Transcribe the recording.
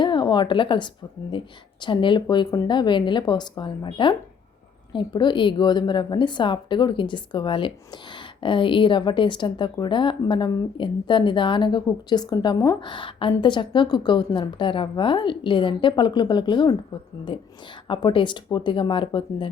వాటర్లో కలిసిపోతుంది. చన్నీళ్ళు పోయకుండా వేడి నీళ్ళు పోసుకోవాలన్నమాట. ఇప్పుడు ఈ గోధుమ రవ్వని సాఫ్ట్గా ఉడికించేసుకోవాలి. ఈ రవ్వ టేస్ట్ అంతా కూడా మనం ఎంత నిదానంగా కుక్ చేసుకుంటామో అంత చక్కగా కుక్ అవుతుంది అనమాట రవ్వ. లేదంటే పలుకులు పలుకులుగా ఉండిపోతుంది. అప్పుడు టేస్ట్ పూర్తిగా మారిపోతుంది.